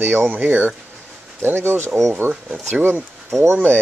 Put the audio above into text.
The ohm here. Then it goes over and through a 4 meg.